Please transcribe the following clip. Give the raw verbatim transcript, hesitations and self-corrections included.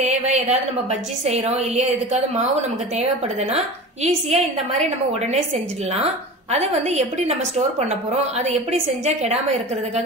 தேவை, ஏதாவது நம்ம பஜ்ஜி செய்கிறோம் இல்லையா, எதுக்காவது மாவு நமக்கு தேவைப்படுதுன்னா ஈஸியாக இந்த மாதிரி நம்ம உடனே செஞ்சிடலாம். அதை வந்து எப்படி நம்ம ஸ்டோர் பண்ண போகிறோம், அதை எப்படி செஞ்சால் கெடாமல் இருக்கிறதுக்காக.